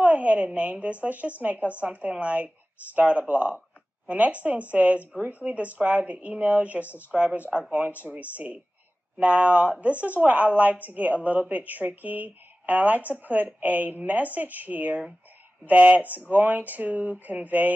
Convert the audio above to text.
Go ahead and name this. Let's just make up something like start a blog. The next thing says, briefly describe the emails your subscribers are going to receive. Now, this is where I like to get a little bit tricky, and I like to put a message here that's going to convey.